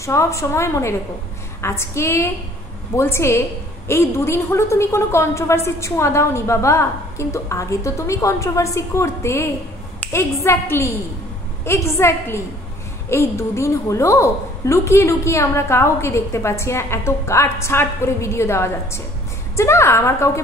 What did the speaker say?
সব সময় মনে রেখো। আজকে বলছে এই দুদিন হলো তুমি কোনো কন্ট্রোভার্সির ছোঁয়া দাওনি বাবা, কিন্তু আগে তো তুমি কন্ট্রোভার্সি করতে। এক্স্যাক্টলি এক্স্যাক্টলি, এই দুদিন হলো লুকিয়ে লুকিয়ে আমরা কাউকে দেখতে পাচ্ছি না, এত কাট ছাট করে ভিডিও দেওয়া যাচ্ছে যে না আমার কাউকে।